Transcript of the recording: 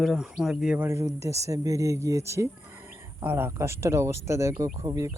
আমরা বিয়ে বাড়ির উদ্দেশ্যে বেরিয়ে গিয়েছি। আর আকাশটার অবস্থা দেখো খুবই।